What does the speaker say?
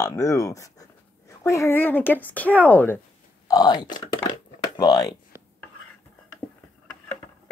Move. Wait, are you gonna get us killed? Fine.